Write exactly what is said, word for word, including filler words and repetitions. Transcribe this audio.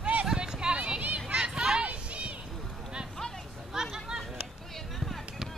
Switch, Cassie. Switch.